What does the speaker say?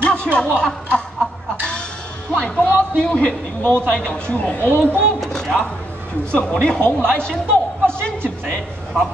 你笑我？莫讲我张县令无才调守护乌龟白蛇，就算予你风来仙岛，八仙集齐，嘛。